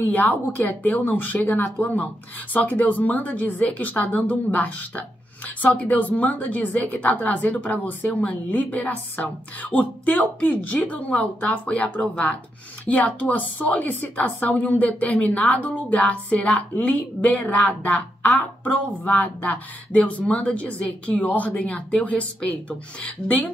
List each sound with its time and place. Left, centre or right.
0.1 s speech: left